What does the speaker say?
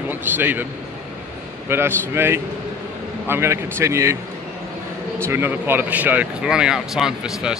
You want to see them. But as for me, I'm going to continue to another part of the show because we're running out of time for this first.